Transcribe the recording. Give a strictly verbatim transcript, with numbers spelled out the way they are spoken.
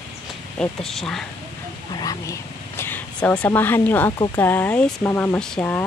Ito siya. Marami. So, samahan nyo ako guys. Mamamasyal.